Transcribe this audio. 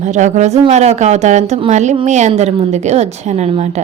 మరొక రోజు మరొక అవతారంతో మళ్ళీ మీ అందరి ముందుకే వచ్చానమాట.